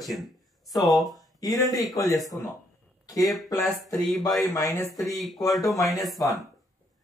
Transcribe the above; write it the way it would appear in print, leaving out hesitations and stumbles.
వచ్చింది. సో ఈ రెండు ఈక్వల్ చేసుకుందాం. K plus 3 by minus 3 equal to minus 1.